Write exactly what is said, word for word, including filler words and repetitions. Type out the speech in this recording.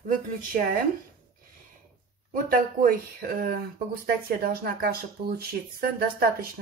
Выключаем. Вот такой э, по густоте должна каша получиться. Достаточно.